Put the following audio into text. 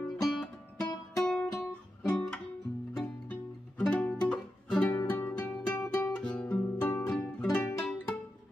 (no speech)